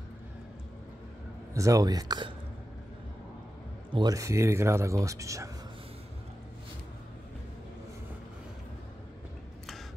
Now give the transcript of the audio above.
Zauvijek u arhivi grada Gospića.